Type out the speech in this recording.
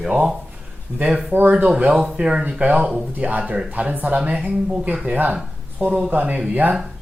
근데 for the welfare니까요. of the other, 다른 사람의 행복에 대한 서로 간에 의한.